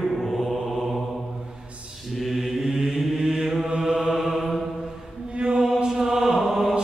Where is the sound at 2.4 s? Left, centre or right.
Centre.